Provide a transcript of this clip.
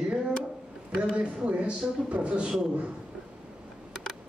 Pela influência do professor.